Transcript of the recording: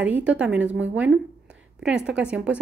También es muy bueno, pero en esta ocasión pues